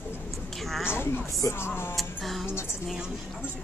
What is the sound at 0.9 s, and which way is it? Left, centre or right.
Speech, left.